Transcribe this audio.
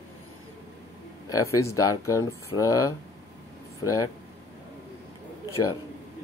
F is darkened, fracture.